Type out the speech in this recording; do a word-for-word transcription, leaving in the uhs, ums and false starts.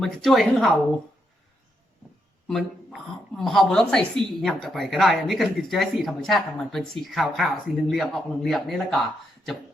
มันจะช่วยให้เรา มัน เราบ่ต้องใส่สีอหย่างกลับไปก็ได้ อันนี้ก็จะใช้สีธรรมชาติของมันเป็นสีขาวๆสีเหลืองๆออกเหลืองๆนี่แล้วก็จะ